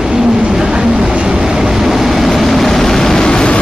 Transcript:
Immédiat à l'ouverture.